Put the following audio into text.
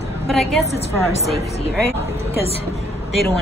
But I guess it's for our safety, right? Because they don't want